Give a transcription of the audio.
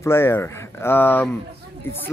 Player. It's